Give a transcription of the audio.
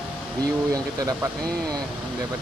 View yang kita dapat ni daripada.